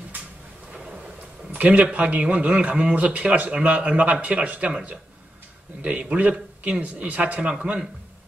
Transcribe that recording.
개미적 파괴 경우는 눈을 감음으로써 얼마간 피해갈 수 있단 말이죠. 근데 이 물리적인 이 사태만큼은.